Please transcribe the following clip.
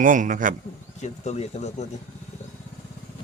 งงนะครับ เขียนตัวเลขกันเลยตัวนี้